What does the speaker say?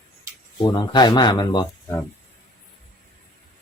ปู่หนองคายมาแมันบ่ ครับ